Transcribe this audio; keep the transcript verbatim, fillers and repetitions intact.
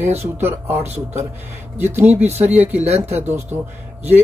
सूतर, आठ सूतर, जितनी भी सरिये की लेंथ है दोस्तों, ये।